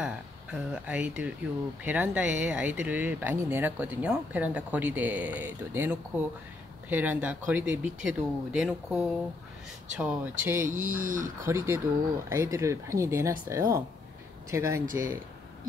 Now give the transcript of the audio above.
아이들 요 베란다에 아이들을 많이 내놨거든요. 베란다 걸이대도 내놓고 베란다 걸이대 밑에도 내놓고 제 이 걸이대도 아이들을 많이 내놨어요. 제가 이제